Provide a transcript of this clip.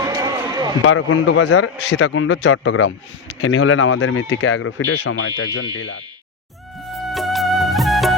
বারকুণ্ড বাজার, সীতাকুণ্ড, চট্টগ্রাম। ইনি হলেন আমাদের মৃত্তিকা অ্যাগ্রোফিডের সম্মানিত একজন ডিলার।